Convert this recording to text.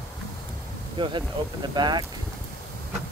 Go ahead and open the back.